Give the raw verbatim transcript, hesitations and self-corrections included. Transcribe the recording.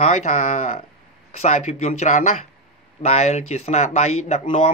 ហើយថាខ្សែភាពយន្តច្រើនណាស់ដែលជាស្នាដៃដឹកនាំ។